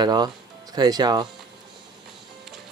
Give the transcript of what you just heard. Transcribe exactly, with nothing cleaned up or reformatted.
来了，看一下哦。